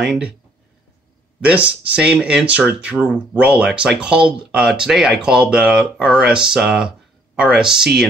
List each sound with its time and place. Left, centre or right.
0.0 s speech: centre
1.4 s speech: centre